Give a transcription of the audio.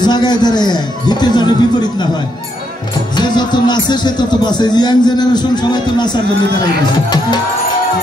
জায়গায় দাঁড়ায় হিতে যেন বিপরীত না হয়, যে যত নাচে সে তত বাঁচে। ইয়াং জেনারেশন সবাই তো নাচার জন্য দাঁড়ায় গেছে।